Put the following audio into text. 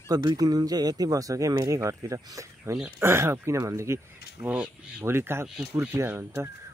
2-3 दिन चाहिँ यतै बस्छ क्या मेरै घरतिर होइन। किनभनेदेखि अब भोलि कुकुर तिहार हो नि त।